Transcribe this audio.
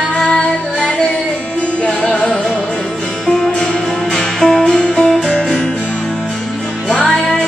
I'd let it go. Why I